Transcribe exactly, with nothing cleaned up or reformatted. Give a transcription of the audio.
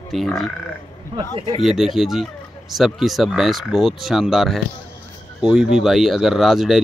हैं जी। ये देखिए जी, सब की सब भैंस बहुत शानदार है। कोई भी भाई अगर राज डेयरी।